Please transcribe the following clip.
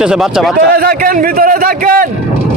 বাচ্চা বাচ্চা। ভিতরে থাকেন, ভিতরে থাকেন।